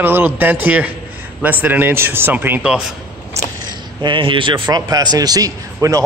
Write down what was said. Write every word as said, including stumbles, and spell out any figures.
Got a little dent here, less than an inch, some paint off. And here's your front passenger seat with no